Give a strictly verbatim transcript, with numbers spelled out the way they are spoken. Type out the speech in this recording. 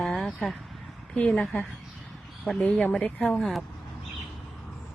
ค่ะ พี่นะคะ วันนี้ยังไม่ได้เข้าหา